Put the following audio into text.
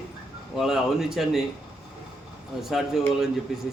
వాళ్ళ ఔన్నత్యాన్ని సాటి చెప్పేసి.